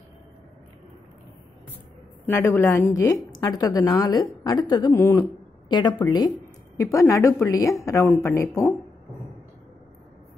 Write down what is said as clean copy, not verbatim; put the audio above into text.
நடுவில் 5, அடுத்தது 4, அடுத்தது 3 எடைப்புள்ளி. இப்போ நடுப்புள்ளியை ரவுண்ட் பண்ணிப்போம்.